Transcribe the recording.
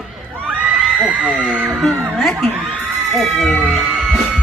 โอ้โห เฮ้ย โอ้โห